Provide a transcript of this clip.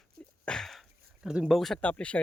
तर तुम्ही बघू शकता आपल्या शेळ्या.